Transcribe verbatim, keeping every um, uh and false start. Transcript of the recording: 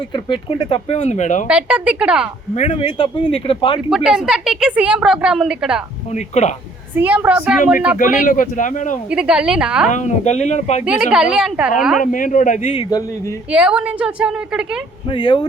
ఇక్కడ పెట్టుకుంటే తప్పే ఉంది మేడం. పెట్టద్దు ఇక్కడ. మేడం, ఏ తప్పే ఉంది ఇక్కడ పార్కింగ్ ఇప్పుడు టెన్ థర్టీకి సీఎం ప్రోగ్రామ్ ఉంది ఇక్కడ. అవును, ఇక్కడ. సీఎం ప్రోగ్రామ్ సీఎం ఇక్కడ ఉన్నప్పుడు గల్లీలోకి వచ్చా మేడం? ఇది గల్లీనా? అవును, గల్లీలో పార్క్. దీన్ని గల్లీ అంటారా? అవును madam, main road అది, ఈ గల్లీ ఇది. ఏ ఊరు నుంచి వచ్చావు నువ్వు ఇక్కడికి? మరి ఏ ఊరు?